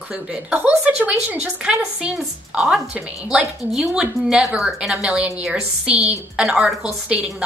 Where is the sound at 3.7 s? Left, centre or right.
Centre.